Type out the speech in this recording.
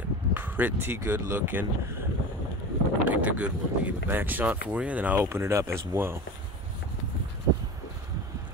Pretty good looking. I picked a good one to give a back shot for you, and then I'll open it up as well.